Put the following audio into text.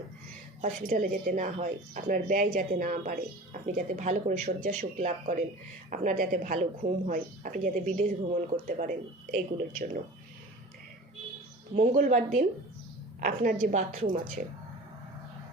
হসপিটালে যেতে না হয়, আপনার ব্যয় যাতে না বাড়ে, আপনি যাতে ভালো করে শয্যা সুখ লাভ করেন, আপনার যাতে ভালো ঘুম হয়, আপনি যাতে বিদেশ ভ্রমণ করতে পারেন, এইগুলোর জন্য। মঙ্গলবার দিন আপনার যে বাথরুম আছে।